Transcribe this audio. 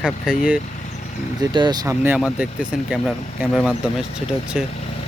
খাপ খাইয়ে যেটা সামনে আমার দেখতেছেন ক্যামেরার মাধ্যমে, সেটা হচ্ছে।